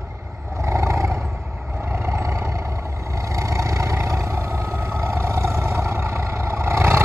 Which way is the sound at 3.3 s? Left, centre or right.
Right.